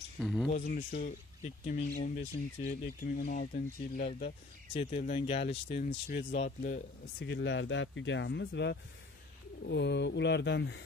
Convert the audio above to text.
O'zimiz shu 2015-yil, 2016-yillarda chet eldan Golshteyn, shved zotli sigirlarni olib kelganmiz va ulardan.